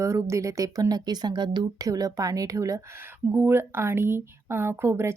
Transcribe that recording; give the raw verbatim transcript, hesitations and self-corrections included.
रूप दिले ते पण नक्की सांगा. दूध ठेवलं, पाणी ठेवलं, गूळ आणि खोबऱ्याची.